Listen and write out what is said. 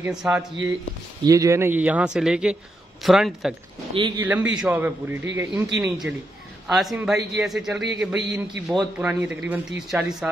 लेकिन साथ ये जो है ना, ये यहाँ से लेके फ्रंट तक एक ही लंबी शॉप है पूरी, ठीक है। इनकी नहीं चली। आसिम भाई की ऐसे चल रही है कि भाई इनकी बहुत पुरानी है, तकरीबन 30-40 साल।